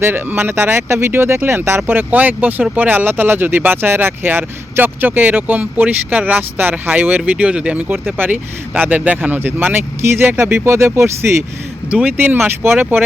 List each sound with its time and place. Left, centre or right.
0.0 s speech: right
11.9 s speech: centre